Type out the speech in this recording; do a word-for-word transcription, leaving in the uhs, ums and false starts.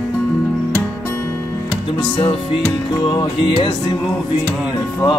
तिम्रो सेल्फीको अघि HD movie.